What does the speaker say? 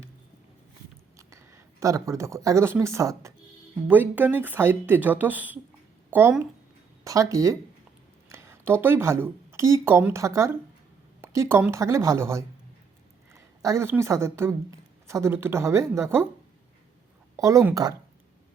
তারপরে দেখো 1.7, বৈজ্ঞানিক সাহিত্যে যত কম থাকে ততই ভালো, কি কম থাকলে ভালো হয়? 1.7-এর উত্তরটা হবে দেখো অলঙ্কার।